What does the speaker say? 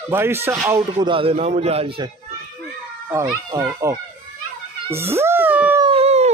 भाई इससे आउट कुदा देना मुझे आज से। आओ आओ आओ।